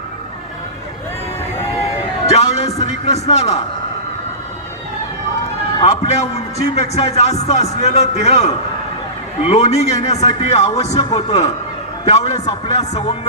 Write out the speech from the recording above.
ज्यावेळेस श्रीकृष्णाला आपल्या उंचीपेक्षा जास्त असलेलं देह लोणी घेण्यासाठी आवश्यक होतं, त्यावेळेस आपल्या सवंग.